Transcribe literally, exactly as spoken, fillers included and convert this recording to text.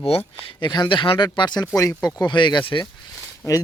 এখান থেকে hundred percent পরিপক্ক হয়ে গেছে। এই।